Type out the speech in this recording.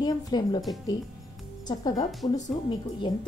medium ఫ్లేమ్లో పెట్టి చక్కగా పులుసు మీకు ఎంత